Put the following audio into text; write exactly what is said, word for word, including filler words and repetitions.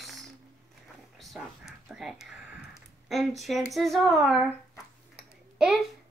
So, okay. And chances are, if